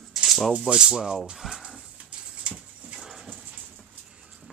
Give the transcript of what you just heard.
12 by 12.